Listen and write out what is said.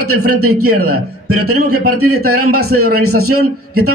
El Frente de Izquierda, pero tenemos que partir de esta gran base de organización que está.